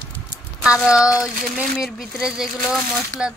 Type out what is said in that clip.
আর ওই যে মেমির ভিতরে যেগুলো মশলা।